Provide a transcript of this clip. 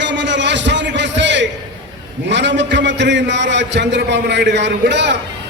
మన రాష్ట్రానికి వస్తే మన ముఖ్యమంత్రి నారా చంద్రబాబు నాయుడు గారు కూడా.